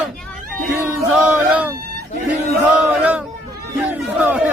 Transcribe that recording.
김서영, 김서영, 김서영.